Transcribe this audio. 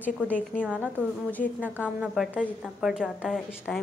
को देखने वाला, तो मुझे इतना काम ना पड़ता जितना पड़ जाता है इस टाइम।